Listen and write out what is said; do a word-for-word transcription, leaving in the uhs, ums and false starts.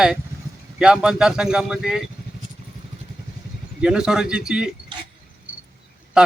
आहे. या मतदारसंघामध्ये जनस्वराज्याची.